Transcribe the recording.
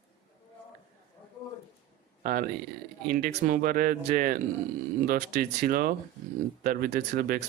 আর index মুভারের যে 10টি ছিল, তার ভিতরে ছিল।